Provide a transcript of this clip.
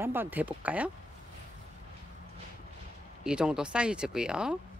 한번 대볼까요? 이 정도 사이즈고요.